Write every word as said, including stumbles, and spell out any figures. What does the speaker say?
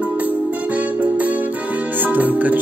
Столько.